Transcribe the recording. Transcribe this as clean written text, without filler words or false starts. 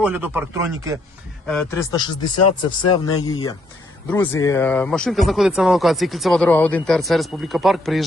Огляду, парктроніки 360, це все в неї є. Друзі, машинка знаходиться на локації Кільцева дорога 1, ТРЦ Республіка Парк. Приїжджайте.